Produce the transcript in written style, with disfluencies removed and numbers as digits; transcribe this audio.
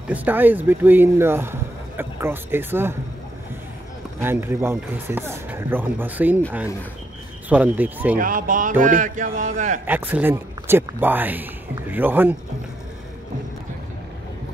This tie is between Across Acer and Rebound Aces, Rohan Bhasin and Swarandeep Singh Todi. Excellent chip by Rohan.